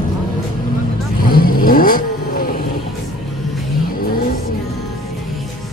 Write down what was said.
(no speech)